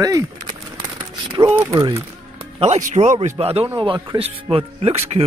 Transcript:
Strawberry. I like strawberries, but I don't know about crisps, but it looks cool.